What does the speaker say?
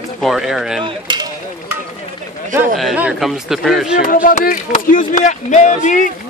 More air in. And here comes the parachute. Excuse me, maybe.